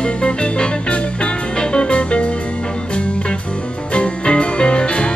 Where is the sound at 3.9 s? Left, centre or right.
Left.